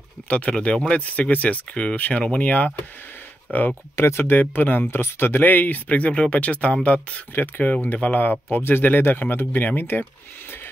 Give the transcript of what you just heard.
Tot felul de omulețe se găsesc și în România cu prețuri de până între 100 de lei. Spre exemplu, eu pe acesta am dat, cred că undeva la 80 de lei, dacă mi-aduc bine aminte.